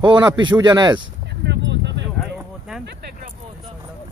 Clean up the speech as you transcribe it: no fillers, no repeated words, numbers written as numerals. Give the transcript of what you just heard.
Holnap is ugyanez. Nem rabolta meg. Jó volt, nem? Nem megrabolta.